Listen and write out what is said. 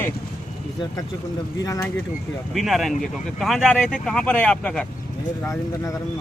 इधर कच्चे कुंड बीनारायण गेट होके। बीनारायण गेट होके। कहाँ जा रहे थे, कहाँ पर है आपका घर? मेरे राजेंद्र नगर में।